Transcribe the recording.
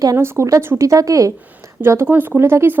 কেন স্কুলটা ছুটি থাকে? যতক্ষণ স্কুলে থাকি।